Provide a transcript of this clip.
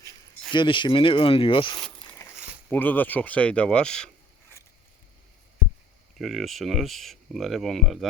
Gelişimini önlüyor. Burada da çok sayıda var. Görüyorsunuz. Bunlar hep onlardan.